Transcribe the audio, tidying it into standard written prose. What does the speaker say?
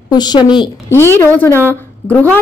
పుష్యమి. ఈ రోజున గృహ